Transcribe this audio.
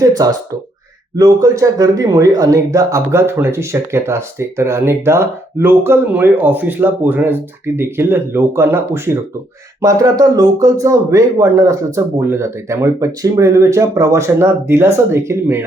चिंतेचा असतो. लोकलच्या गर्दीमुळे अनेकदा अपघात होण्याची शक्यता असते, तर अनेकदा लोकलमुळे ऑफिसला पोहोचण्यासाठी देखील लोकांना उशीर होतो. मात्र आता लोकलचा वेग वाढणार असल्याचं बोललं जात आहे. त्यामुळे पश्चिम रेल्वेच्या प्रवाशांना दिलासा देखील मिळणार.